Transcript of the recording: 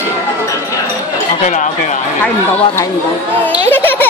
OK 啦，OK 啦。睇唔到啊，睇唔到。